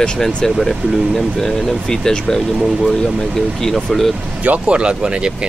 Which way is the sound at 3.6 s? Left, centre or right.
Centre.